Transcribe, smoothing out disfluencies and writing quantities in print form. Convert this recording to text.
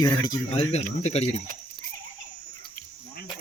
வேற கடிக்குது. அதுதான் இந்த கடி கடிக்கும்.